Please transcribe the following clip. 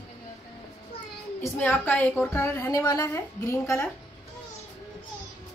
इसमें आपका एक और कलर रहने वाला है, ग्रीन कलर।